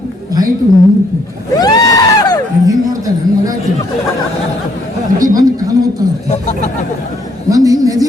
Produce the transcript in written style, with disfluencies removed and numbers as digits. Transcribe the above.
Height 3 foot. ಹಿಂಗೆ ನೋಡ್ತಾನೆ ನನ್ನ ಮಗ. ಆಕಿ ಬಂದು ಕಾಲು ಓದ್ತಾಳ. ಒಂದು ಹಿಂಗೆ.